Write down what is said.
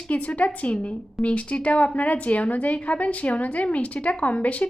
কিছুটা চিনি। মিষ্টিটাও আপনারা যে অনুযায়ী খাবেন সে অনুযায়ী মিষ্টিটা কম বেশি।